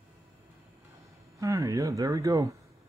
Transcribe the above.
Alright, yeah, there we go.